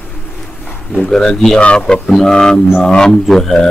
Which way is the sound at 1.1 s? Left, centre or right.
Centre.